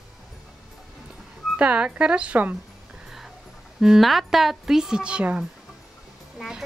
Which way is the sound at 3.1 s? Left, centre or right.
Centre.